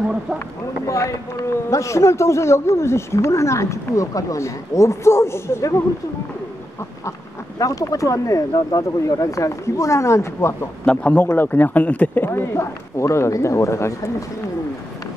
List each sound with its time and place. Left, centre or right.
0.8 s speech: left
7.6 s speech: left
10.9 s a man's voice: left
11.3 s speech: left
12.3 s speech: left